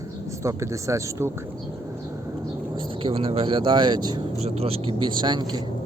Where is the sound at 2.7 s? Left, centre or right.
Right.